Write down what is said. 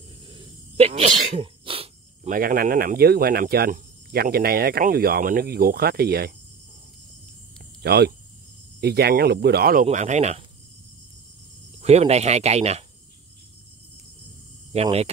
Mà răng nanh nó nằm dưới không phải nằm trên. Răng trên đây nó cắn vô giò mình nó ruột hết hay gì vậy. Trời, y chang rắn lục đuôi đỏ luôn các bạn thấy nè. Phía bên đây hai cây nè. Răng này.